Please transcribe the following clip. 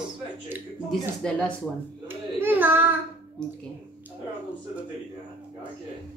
This is the last one. No. Okay.